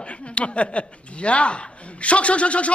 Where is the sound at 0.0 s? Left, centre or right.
Left.